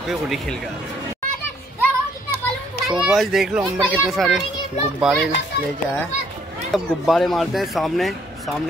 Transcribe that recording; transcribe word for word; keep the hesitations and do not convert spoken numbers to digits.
पे होली खेल के आ रहे हैं। तो गाइस देख लो अंबर कितने सारे गुब्बारे लेके आया है। अब गुब्बारे मारते हैं सामने सामने।